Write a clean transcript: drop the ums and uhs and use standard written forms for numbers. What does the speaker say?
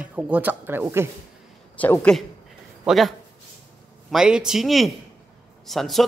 Không quan trọng, cái này ok. Chạy ok. Bác nhá. Máy 9.000, sản xuất.